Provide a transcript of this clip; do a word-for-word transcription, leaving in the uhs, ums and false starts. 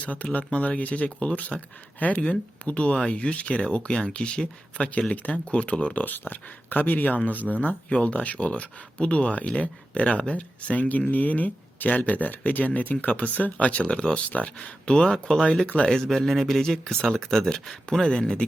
Hatırlatmalara geçecek olursak her gün bu duayı yüz kere okuyan kişi fakirlikten kurtulur dostlar. Kabir yalnızlığına yoldaş olur. Bu dua ile beraber zenginliğini celbeder ve cennetin kapısı açılır dostlar. Dua kolaylıkla ezberlenebilecek kısalıktadır. Bu nedenle